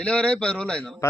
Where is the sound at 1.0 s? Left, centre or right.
Left.